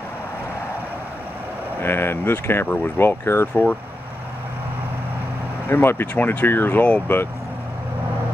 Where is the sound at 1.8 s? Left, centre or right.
Left.